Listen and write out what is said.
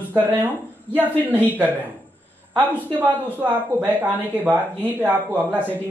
कर रहे हो या फिर नहीं कर रहे हो। अब उसके बाद दोस्तों आपको बैक आने के बाद यहीं पे आपको अगला सेटिंग।